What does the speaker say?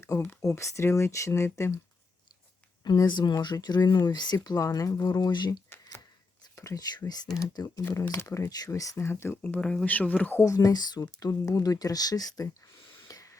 Обстріли чинити не зможуть. Руйную всі плани ворожі. Заперечую весь негатив, убираю, заперечую весь негатив, убираю. Вийшов Верховний суд. Тут будуть рашисти.